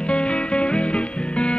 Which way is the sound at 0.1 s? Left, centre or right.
Left.